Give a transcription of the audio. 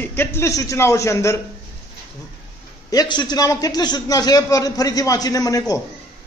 કેટલી સૂચનાઓ છે અંદર? એક સૂચનામાં કેટલી સૂચના છે એ ફરીથી વાંચીને મને કહો.